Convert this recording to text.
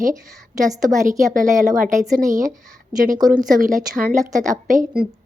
जास्त बारीकी आपल्याला याला वाटायचं नाही आहे, जेणेकरून चवीला छान लागतात आप्पे.